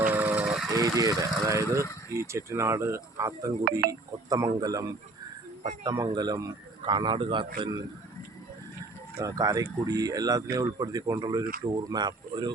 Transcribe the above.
ഏരിയയുടെ, അതായത് ഈ ചെട്ടിനാട്, ആത്തങ്കുടി, കൊത്തമംഗലം, പട്ടമംഗലം, കാനാടുകാത്തൻ, കാരൈക്കുടി എല്ലാത്തിനെയും ഉൾപ്പെടുത്തിക്കൊണ്ടുള്ളൊരു ടൂർ മാപ്പ്, ഒരു